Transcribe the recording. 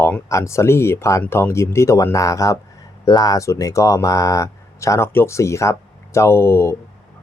องอันซารีพานทองยิมที่ตะวันนาครับ ล่าสุดเนี่ยก็มาชนะน็อกยก 4 ครับ เจ้า